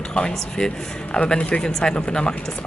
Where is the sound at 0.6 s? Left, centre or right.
Left.